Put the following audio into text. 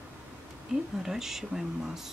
И наращиваем массу.